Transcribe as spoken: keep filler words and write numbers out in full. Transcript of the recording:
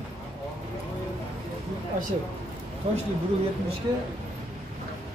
Shu toshli bir yetmishga.